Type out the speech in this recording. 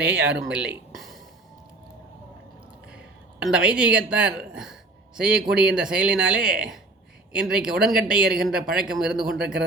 யாரும் இல்லை. அந்த வைதீகத்தார் செய்யக்கூடிய இந்த செயலினாலே இன்றைக்கு உடன்கட்டை ஏறுகின்ற பழக்கம் இருந்து கொண்டிருக்கிறது.